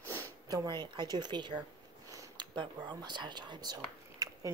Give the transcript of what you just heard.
Don't worry, I do feed her. But we're almost out of time, so.